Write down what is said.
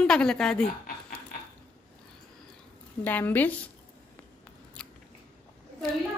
टाकलं का आधी डॅम्बिस?